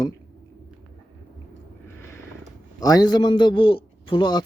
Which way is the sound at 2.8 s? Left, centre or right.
Centre.